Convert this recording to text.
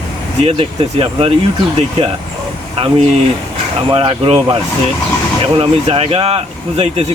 দিয়ে দেখতেছি আপনার ইউটিউব দেখা আমি আমার আগ্রহ বাড়ছে। এখন আমি জায়গা খুঁজাইতেছি।